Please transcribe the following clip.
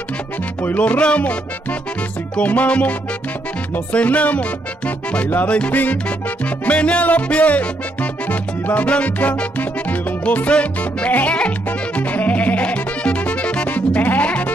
Hoy los ramos, que si comamos, no cenamos, bailada y fin, menea los pies, la chiva blanca de don José.